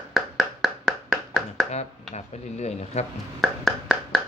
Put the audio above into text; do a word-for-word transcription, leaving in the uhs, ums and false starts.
นะครับลาบไปเรื่อยๆนะครับ